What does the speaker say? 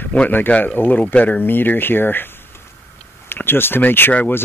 Went and I got a little better meter here just to make sure I wasn't